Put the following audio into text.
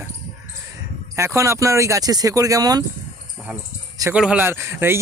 এখন আপনার ওই গাছের শেকড় কেমন? ভালো। শেকড় ভালো। আর এই।